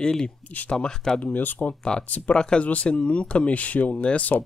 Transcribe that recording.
Ele está marcado meus contatos. Se por acaso você nunca mexeu nessa